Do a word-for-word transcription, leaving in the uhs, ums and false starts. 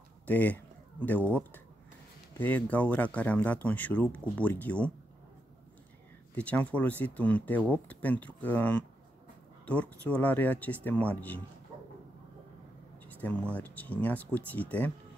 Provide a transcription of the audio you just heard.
T de opt pe gaura care am dat un șurub cu burghiu. Deci am folosit un T opt pentru că torxul are aceste margini, aceste margini ascuțite.